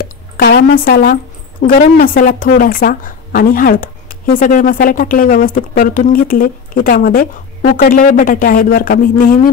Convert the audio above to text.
काळा मसाला, गरम मसाला थोडासा आणि हळद, हे सगळे मसाले टाकले, व्यवस्थित परतून घेतले की त्यामध्ये उकडलेले बटाटे आहेत बरं का. मी नेहमी.